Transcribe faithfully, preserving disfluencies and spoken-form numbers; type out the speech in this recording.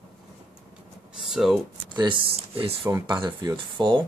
So this is from Battlefield four.